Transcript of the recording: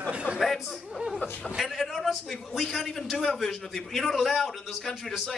That's... And honestly, we can't even do our version of the... You're not allowed in this country to say